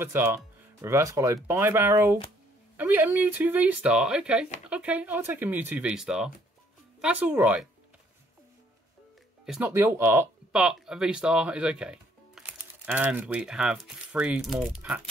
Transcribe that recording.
Avatar, Reverse Holo Bibarel, and we get a Mewtwo V-Star. Okay, okay, I'll take a Mewtwo V-Star. That's all right. It's not the alt art, but a V-Star is okay. And we have three more packs.